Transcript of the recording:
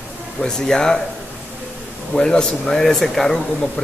Pues ya vuelve a asumir ese cargo como